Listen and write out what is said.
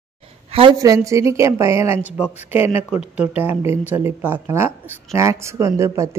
Hi friends, இன்றைக்கி என் பையன் lunch பாக்ஸ்க்கு என்ன கொடுத்துட்டேன் அப்படின்னு சொல்லி பார்க்கலாம். ஸ்நாக்ஸுக்கு வந்து.